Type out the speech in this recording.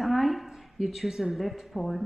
You choose the left point.